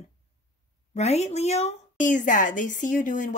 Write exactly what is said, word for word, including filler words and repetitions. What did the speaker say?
Right, Leo? Sees that. They see you doing